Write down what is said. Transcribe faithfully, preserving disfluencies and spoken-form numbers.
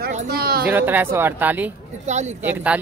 Zero त्रै सौ अड़ताली इकताली।